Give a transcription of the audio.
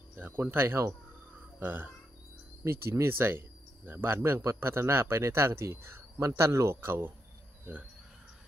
คนไทยเฮามีกินมีใช้นะ บ้านเมืองพัฒนาไปในทางที่มันทันโลกเขา